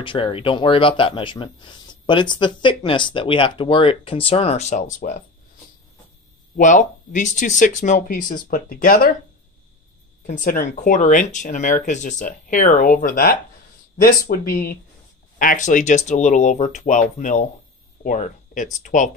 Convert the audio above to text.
Arbitrary. Don't worry about that measurement. But it's the thickness that we have to concern ourselves with. Well, these two 6 mil pieces put together, considering quarter inch in America is just a hair over that, this would be actually just a little over 12 mil, or it's 12.